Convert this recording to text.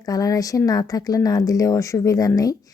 Colour আসে, না থাকলে না দিলে অসুবিধা নেই।